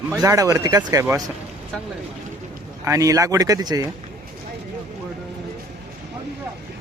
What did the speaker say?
झाडावरती कसं काय बॉस? चांगलं आहे. आणि लागवड कधीची आहे?